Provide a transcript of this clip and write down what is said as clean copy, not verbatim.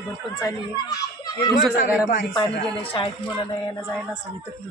पण चालू आहे. तुमच्या घरामध्ये पाणी गेले, शाळेत मुलाला यायला जायला सगळी तकलीफ.